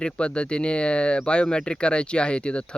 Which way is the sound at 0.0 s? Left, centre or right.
Left.